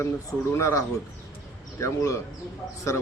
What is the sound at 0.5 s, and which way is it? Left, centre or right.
A man's voice, left.